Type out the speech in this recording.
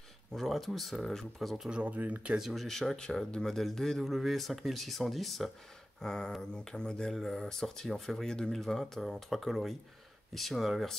Bonjour à tous, je vous présente aujourd'hui une Casio G-Shock de modèle DW5610, donc un modèle sorti en février 2020 en trois coloris. Ici on a la version